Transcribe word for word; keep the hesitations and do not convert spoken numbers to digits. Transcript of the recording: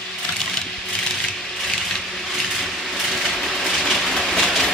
(no speech)